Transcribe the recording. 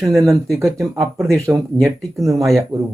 നിന്നും തികച്ചും അപ്രതീക്ഷിതവും ഞെട്ടിക്കുന്നതുമായ ഒരു